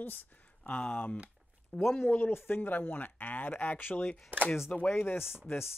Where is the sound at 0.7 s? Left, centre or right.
Left.